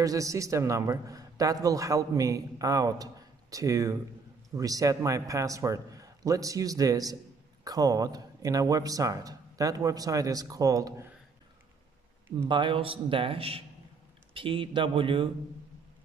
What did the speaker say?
There's a system number that will help me out to reset my password. Let's use this code in a website. That website is called BIOS-PW.